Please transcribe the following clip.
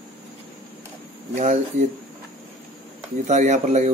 यहाँ ये तार यहाँ पर लगे।